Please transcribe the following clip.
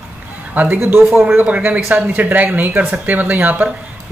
आप देखिए दो फॉर्मूले को पकड़ के हम एक साथ नीचे ड्रैग नहीं कर सकते, मतलब यहाँ पर।